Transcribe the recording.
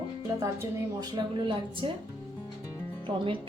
তার জন্য এই মশলাগুলো লাগছে। টমেটো।